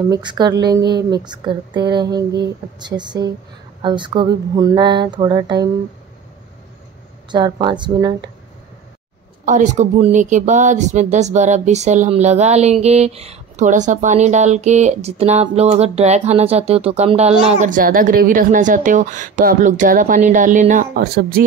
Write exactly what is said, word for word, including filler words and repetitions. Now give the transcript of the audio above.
Mix कर लेंगे, mix करते रहेंगे अच्छे से। अब इसको भी भूनना है थोड़ा टाइम, चार पाँच मिनट। और इसको भूनने के बाद इसमें दस बारह बिसल हम लगा लेंगे। थोड़ा सा पानी डाल के, जितना आप लोग अगर ड्राई खाना चाहते हो तो कम डालना, अगर ज़्यादा ग्रेवी रखना चाहते हो तो आप लोग ज़्यादा पानी डाल लेना। और सब्जी।